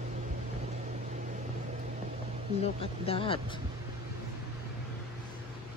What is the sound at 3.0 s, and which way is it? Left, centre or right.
Speech, centre.